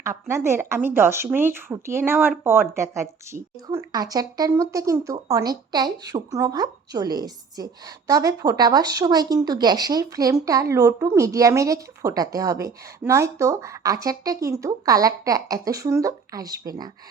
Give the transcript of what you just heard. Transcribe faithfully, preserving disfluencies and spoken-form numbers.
আপনাদের আমি দশ মিনিট ফুটিয়ে নেওয়ার পর দেখাচ্ছি। দেখুন, আচারটার মধ্যে কিন্তু অনেকটাই শুকনো ভাব চলে এসছে। তবে ফোটাবার সময় কিন্তু গ্যাসের ফ্লেমটা লো টু মিডিয়ামে রেখে ফোটাতে হবে, নয়তো আচারটা কিন্তু কালারটা এত সুন্দর আসবে না।